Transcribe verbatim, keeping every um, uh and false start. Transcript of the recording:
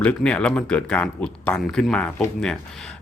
ลึกเนี่ยแล้วมันเกิดการอุดตันขึ้นมาปุ๊บเนี่ย